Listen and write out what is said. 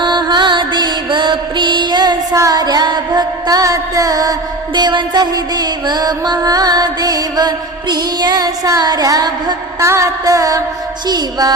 महादेव प्रिय साऱ्या भक्तात, देवांचाही देव महादेव प्रिय साऱ्या भक्तात. शिवा.